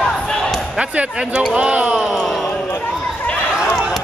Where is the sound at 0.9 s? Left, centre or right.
Right.